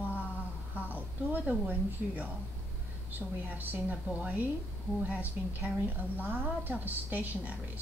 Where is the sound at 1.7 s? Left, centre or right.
Right.